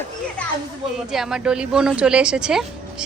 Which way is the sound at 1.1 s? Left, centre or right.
Centre.